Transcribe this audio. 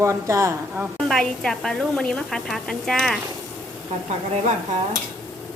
รจ้าเอา สำบายดีจ้าปลาลูกวันนี้มาผัดผักกันจ้า ผัดผักอะไรบ้างคะ?